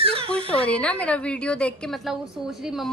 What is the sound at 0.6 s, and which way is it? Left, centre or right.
A woman's voice, centre.